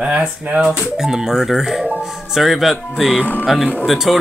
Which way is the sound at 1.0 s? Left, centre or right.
Centre.